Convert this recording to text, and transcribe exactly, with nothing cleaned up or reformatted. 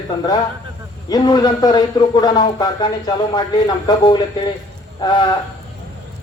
ಅಂತಂದ್ರ ಇನ್ನುಳಿದಂತ ರೈತರು ಕೂಡ ನಾವು ಕಾರ್ಖಾನೆ ಚಾಲೂ ಮಾಡ್ಲಿ, ನಮ್ ಕಬ್ಬು ಹೋಗ್ಲಿ ಅಂತೇಳಿ. ಆ.